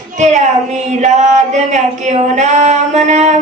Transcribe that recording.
तेरा मीलाद मैं क्यों ना मना।